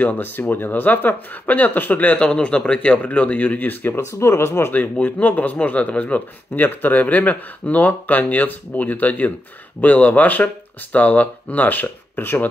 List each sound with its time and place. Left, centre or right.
0.0 s speech: left
2.2 s speech: left
3.9 s speech: left
4.7 s speech: left
6.5 s speech: left